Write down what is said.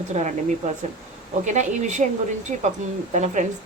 మీ person. ఓకేనా? ఈ విషయం గురించి పాపం తన ఫ్రెండ్స్.